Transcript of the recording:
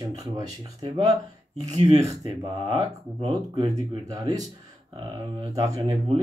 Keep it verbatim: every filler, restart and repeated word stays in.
შემთხვევაში ხდება, იგივე ხდება აქ, უბრალოდ გვერდიგვერდ არის დაყენებული.